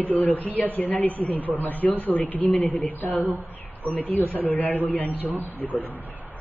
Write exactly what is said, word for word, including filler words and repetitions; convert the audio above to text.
Metodologías y análisis de información sobre crímenes del Estado cometidos a lo largo y ancho de Colombia.